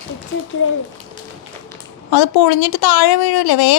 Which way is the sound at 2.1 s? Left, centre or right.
Left.